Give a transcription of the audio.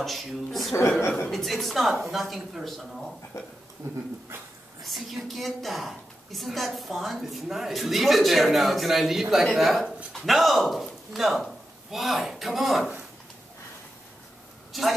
You, sir. It's not nothing personal. So you get that. Isn't that fun? It's nice. Leave it there now. Can I leave like that? No! No. Why? Come on. Just